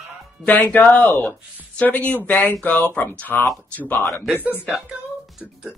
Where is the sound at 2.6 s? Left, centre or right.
Left.